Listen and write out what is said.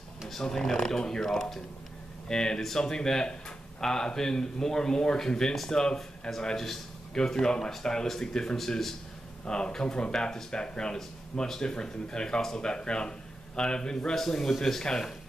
It's something that we don't hear often. And it's something that I've been more and more convinced of as I just go through all my stylistic differences. I come from a Baptist background. It's much different than the Pentecostal background. And I've been wrestling with this kind of